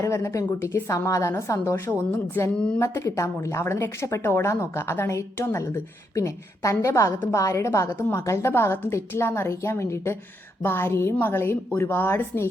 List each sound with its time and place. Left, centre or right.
0.1 s a woman's voice: left